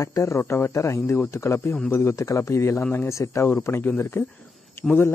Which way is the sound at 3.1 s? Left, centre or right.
Left.